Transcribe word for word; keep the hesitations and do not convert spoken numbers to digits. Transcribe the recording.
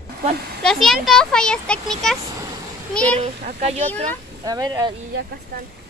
¿Cuál? Lo siento, fallas técnicas. Miren, Pero acá hay otro. A ver, y ya acá están.